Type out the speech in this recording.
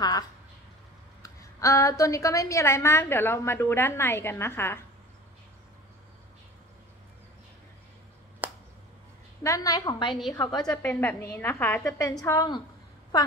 ตัวนี้ก็ไม่มีอะไรมากเดี๋ยวเรามาดูด้านในกันนะคะ ด้านในของใบนี้เขาก็จะเป็นแบบนี้นะคะจะเป็นช่องฝั่ง